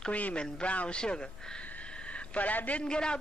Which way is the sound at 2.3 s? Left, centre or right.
Left.